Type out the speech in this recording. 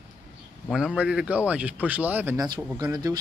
When I'm ready to go, I just push live, and that's what we're going to do.